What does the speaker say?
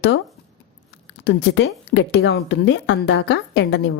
తుంచితే గట్టిగా ఉంటుంది, అందాక ఎండనివ్వాలి.